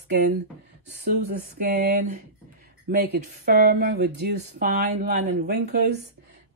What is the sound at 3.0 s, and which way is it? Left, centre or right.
Speech, right.